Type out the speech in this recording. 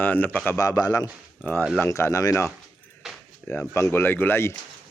Napakababa lang. Langka namin, oh. Yan, panggulay-gulay.